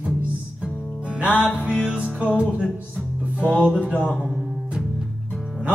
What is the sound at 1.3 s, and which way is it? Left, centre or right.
Music, centre.